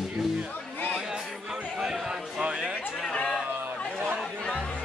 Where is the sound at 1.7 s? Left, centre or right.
Right.